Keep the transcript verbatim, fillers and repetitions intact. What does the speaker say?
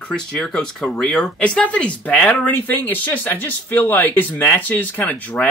Chris Jericho's career. It's not that he's bad or anything. It's just, I just feel like his matches kind of drag.